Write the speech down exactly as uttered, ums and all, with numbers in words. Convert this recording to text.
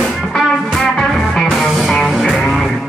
(no speech)